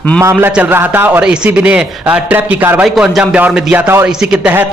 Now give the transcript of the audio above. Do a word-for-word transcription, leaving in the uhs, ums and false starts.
मामला चल रहा था और एसीबी ने ट्रैप की कार्रवाई को अंजाम ब्यावर में दिया था और इसी के तहत।